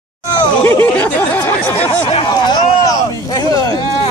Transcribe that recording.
Good.